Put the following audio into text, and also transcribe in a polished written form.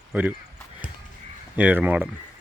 ഒരു ഏർമാടം.